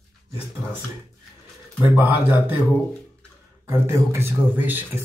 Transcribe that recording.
इस तरह से भाई बाहर जाते हो, करते हो किसी को विश।